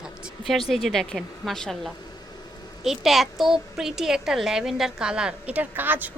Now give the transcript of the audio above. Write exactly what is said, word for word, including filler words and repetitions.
থাকছে। ভিউয়ার্স, এই যে দেখেন, মাশাআল্লাহ, এটা এত প্রিটি একটা ল্যাভেন্ডার কালার, এটার কাজ।